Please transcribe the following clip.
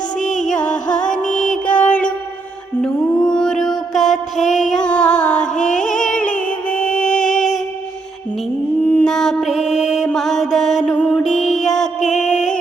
ಹನಿಗಳು ನೂರು ಕಥೆಯ ಹೇಳಿವೆ, ನಿನ್ನ ಪ್ರೇಮದ ನುಡಿಯ.